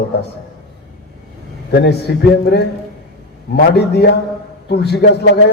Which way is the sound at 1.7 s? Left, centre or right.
Left.